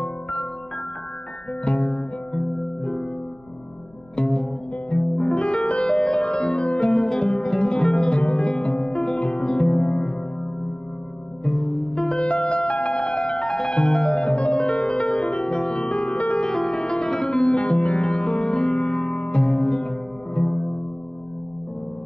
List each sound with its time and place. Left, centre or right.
1.6 s music: left
5.1 s music: left
5.9 s music: left
7.2 s music: left
9.7 s music: left
11.4 s music: left
12.3 s music: left
15.4 s music: left
16.4 s music: centre
17.6 s music: left